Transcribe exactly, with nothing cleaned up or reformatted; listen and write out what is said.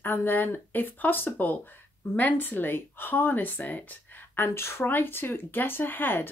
And then, if possible, mentally harness it and try to get ahead.